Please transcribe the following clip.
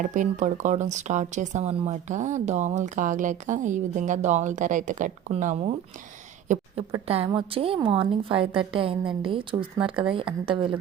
పైన పడుకోవడం స్టార్ట్ చేసామన్నమాట. దోమలు కాగలేక ఈ విధంగా దోమల తెర అయితే కట్టుకున్నాము. ఇప్పుడు టైం వచ్చి మార్నింగ్ 5:30 అయిందండి. చూస్తున్నారు కదా ఎంత వెలుగు.